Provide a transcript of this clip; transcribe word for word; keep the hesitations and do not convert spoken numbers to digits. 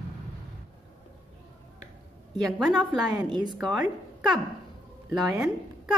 Young one of lion is called cub. Lion cub.